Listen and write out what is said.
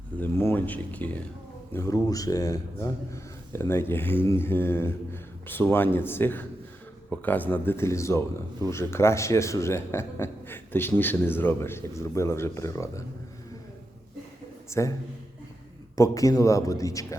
Лимончики, груші, да? Навіть псування цих показано деталізовано. Дуже краще ж вже точніше не зробиш, як зробила вже природа. Це покинула водичка.